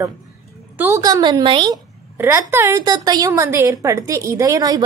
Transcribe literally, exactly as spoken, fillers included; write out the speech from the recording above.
தூக்கமின்மை இரத்த அழுத்தத்தையும் வந்து ஏற்படுத்தி இதய நோய்.